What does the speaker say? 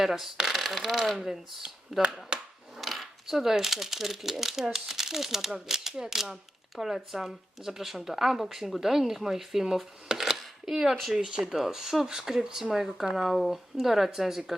Teraz to pokazałem, więc dobra. Co do jeszcze Pyrki SS, jest naprawdę świetna. Polecam. Zapraszam do unboxingu, do innych moich filmów i oczywiście do subskrypcji mojego kanału, do recenzji.